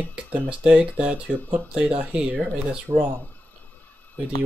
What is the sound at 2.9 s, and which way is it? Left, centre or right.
Speech, right.